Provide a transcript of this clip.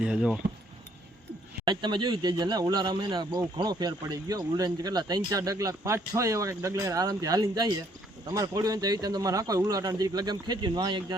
જો. આજ તમે જોયું તેજલ ને ઉલારામાં એને બહુ ઘણો ફેર પડી ગયો. ઉલરાને કેટલા 3-4 ડગલા, 5-6 એવા કંઈક ડગલા આરામથી હાલીને જઈએ. તો તમારે પડ્યું હોય ને તો એ રીતે તમારે રાખો. ઉલારાને જરીક લગામ ખેંચ્યું ને એક.